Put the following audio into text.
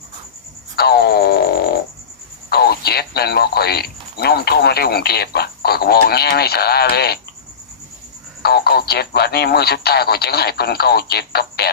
997 แม่นบ่ ข่อยโยมโทรมาที่กรุงเทพฯ อะ ข่อยก็บอกแง่ในศาลาเลย 997 บัดนี้มื้อสุดท้ายข่อยจังให้เพิ่น 97 กับ